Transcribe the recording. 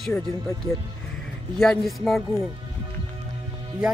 Еще один пакет. Я не смогу. Я